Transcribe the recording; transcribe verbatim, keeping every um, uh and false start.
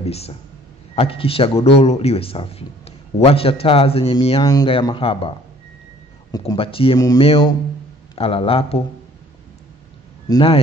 Kabisa. Hakikisha godoro liwe safi. Washa taa zenye mianga ya mahaba. Mkumbatie mumeo alalapo, naye.